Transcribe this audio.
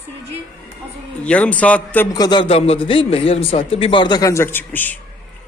Süreci azalıyor. Yarım saatte bu kadar damladı, değil mi? Yarım saatte bir bardak ancak çıkmış.